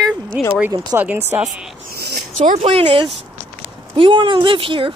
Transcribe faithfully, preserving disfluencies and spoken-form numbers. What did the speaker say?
You know, where you can plug in stuff. So our plan is, we want to live here.